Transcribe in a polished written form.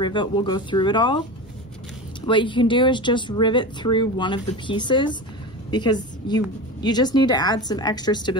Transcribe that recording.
Rivet will go through it all. What you can do is just rivet through one of the pieces because you just need to add some extra stability.